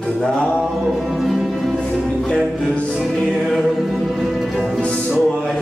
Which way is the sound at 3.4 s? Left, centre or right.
Centre.